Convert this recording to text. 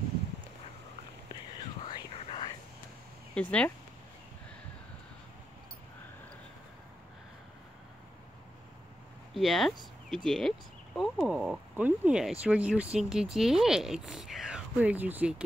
Is there? Yes? It is? Oh, goodness. Where do you think it is? Where do you think